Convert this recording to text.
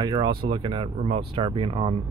You're also looking at remote start being on.